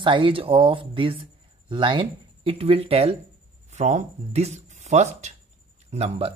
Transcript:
Size of this line, it will tell from this first number.